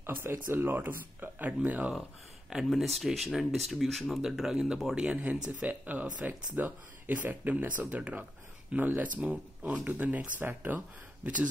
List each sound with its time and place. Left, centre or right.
0.0 s speech: right
2.5 s speech: centre
5.3 s speech: right
11.2 s speech: centre